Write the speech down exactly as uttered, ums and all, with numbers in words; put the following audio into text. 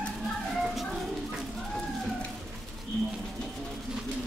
今も高騰を続ける。